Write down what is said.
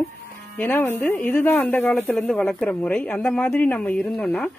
ஏன்னா வந்து இதுதான் அந்த காலத்துல இருந்து வளர்க்குற முறை. அந்த மாதிரி நம்ம இருந்தோம்னா.